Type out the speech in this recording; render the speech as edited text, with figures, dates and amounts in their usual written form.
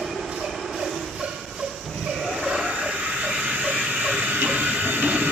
(no speech)